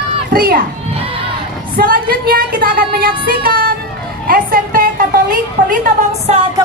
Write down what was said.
Pria. Selanjutnya kita akan menyaksikan SMP Katolik Pelita Bangsa.